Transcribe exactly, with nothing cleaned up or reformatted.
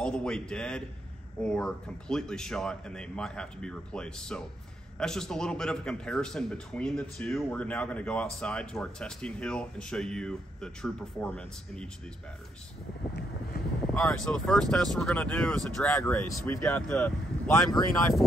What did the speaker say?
All the way dead or completely shot, and they might have to be replaced. So that's just a little bit of a comparison between the two. We're now gonna go outside to our testing hill and show you the true performance in each of these batteries. All right, so the first test we're gonna do is a drag race. We've got the lime green i four.